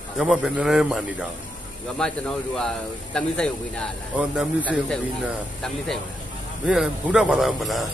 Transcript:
ရွာမဘယ်နှလဲမှနေတာ ရွာမကျွန်တော်တို့ကတမီးဆက်ရုံပေးနာလား ဩတမီးဆက်ရုံပေးနာ တမီးဆက်ရုံ မင်းကဗုဒ္ဓဘာသာမလား။